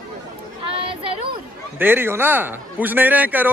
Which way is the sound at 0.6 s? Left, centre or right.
Centre.